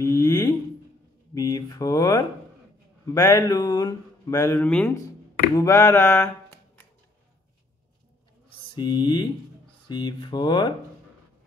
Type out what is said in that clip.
B, B for balloon. Balloon means gubara. C, C for